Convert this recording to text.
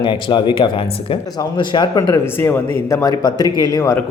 ஆக்சுவலாக அவிகா ஃபேன்ஸுக்கு. அவங்க ஷேர் பண்ணுற விஷயம் வந்து இந்த மாதிரி பத்திரிகையிலையும் வர.